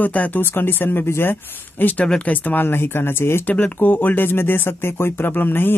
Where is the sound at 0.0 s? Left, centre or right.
Left.